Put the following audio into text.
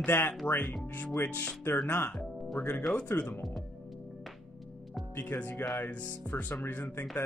That range, which they're not. We're gonna go through them all because you guys, for some reason, think that.